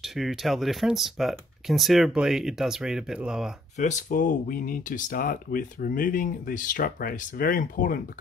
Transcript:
to tell the difference, but considerably it does read a bit lower. First of all, we need to start with removing the strut brace. Very important.